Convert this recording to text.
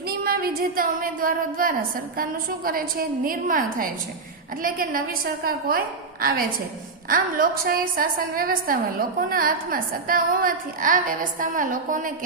ચૂંટણીમાં વિજેતા ઉમેદવારો દ્વારા સરકારનું શું કરે છે? નિર્માણ થાય છે, એટલે કે નવી સરકાર કોઈ આવે છે. આમ લોકશાહી શાસન વ્યવસ્થામાં લોકોના હાથમાં સત્તા હોવાથી આ વ્યવસ્થામાં લોકોને